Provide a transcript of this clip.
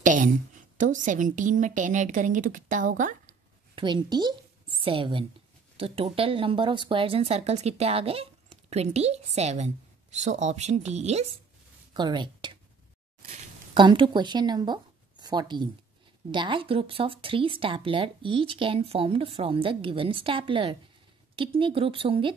10। तो 17 में 10 ऐड करेंगे तो कितना होगा? 27। तो total number of squares and circles कितने आ गए? 27। So option D is correct. Come to question number 14. Dash groups of 3 stapler each can formed from the given stapler. कितने ग्रुप्स होंगे?